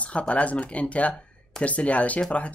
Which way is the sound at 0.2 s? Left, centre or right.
Left.